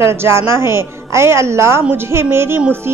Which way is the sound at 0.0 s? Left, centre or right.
Right.